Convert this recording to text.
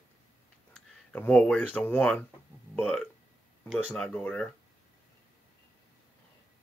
In more ways than one, but let's not go there.